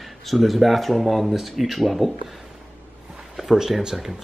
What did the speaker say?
So there's a bathroom on this each level, first and second.